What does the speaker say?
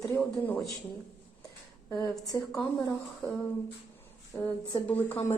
Три одиночні. В цих камерах це були камери.